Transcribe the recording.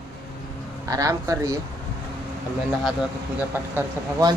आराम कर रही है। मैं नहा धोआ के पूजा पाठ करके भगवान।